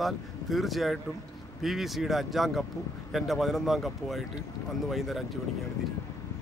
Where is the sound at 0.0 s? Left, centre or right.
Centre.